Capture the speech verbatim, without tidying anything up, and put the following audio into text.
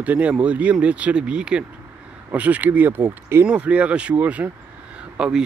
Den her måde. Lige om lidt, så er det weekend. Og så skal vi have brugt endnu flere ressourcer, og vi